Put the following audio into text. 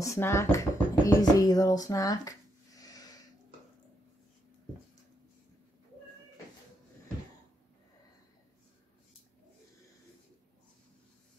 Snack, easy little snack.